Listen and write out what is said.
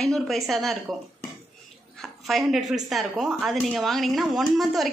500 பைசா தான் இருக்கும், 500 ஃபில்ஸ் தான் இருக்கும். அது நீங்கள் வாங்கினீங்கன்னா 1 மந்த் வரைக்கும்.